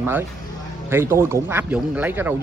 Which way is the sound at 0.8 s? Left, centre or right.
Centre.